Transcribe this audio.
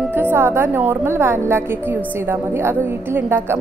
നിങ്ങൾക്ക് സാധാ normal vanilla cake use ചെയ്താൽ മതി. അത് വീട്ടിലുണ്ടാക്കാൻ.